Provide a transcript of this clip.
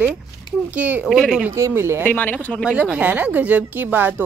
कि वो धुल के मिले हैं। तेरी माँ ने ना कुछ मतलब है ना गजब की बात।